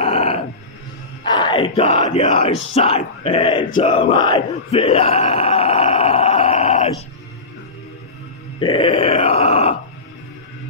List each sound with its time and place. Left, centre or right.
0.0 s a sound: centre
1.2 s speech: centre
8.5 s groan: centre